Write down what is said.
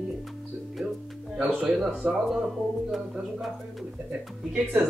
Você entendeu? Ela só ia na sala como ela traz um café, mulher. E o que vocês